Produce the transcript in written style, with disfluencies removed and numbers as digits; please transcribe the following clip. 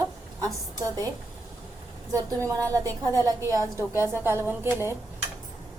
असतं ते. जर तुम्ही म्हणालात एखाद्याला की आज डोक्याचं कालवण केलं आहे.